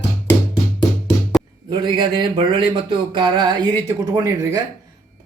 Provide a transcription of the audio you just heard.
ನೋಡ್ರಿ, ಈಗ ಅದೇನು ಬೆಳ್ಳುಳ್ಳಿ ಮತ್ತು ಖಾರ ಈ ರೀತಿ ಕುಟ್ಕೊಂಡಿನ್ರಿ ಈಗ.